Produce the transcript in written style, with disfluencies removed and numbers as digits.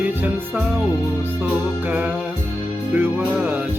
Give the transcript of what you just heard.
ฉันเศร้าโศกา หรือว่า